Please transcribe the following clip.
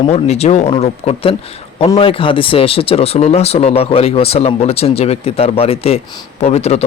ওমর নিজেও অনুরূপ করতেন। অন্য এক হাদিসে এসেছে, রাসূলুল্লাহ সাল্লাল্লাহু আলাইহি ওয়াসাল্লাম বলেছেন, যে ব্যক্তি তার বাড়িতে পবিত্রতা